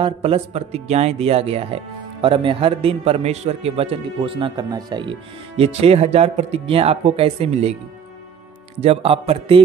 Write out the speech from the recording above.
Plus प्रतिज्ञाएं दिया गया है और हमें हर दिन परमेश्वर के वचन की घोषणा करना चाहिए। ये 6000 प्रतिज्ञाएं आपको कैसे मिलेगी? जब आप प्रत्येक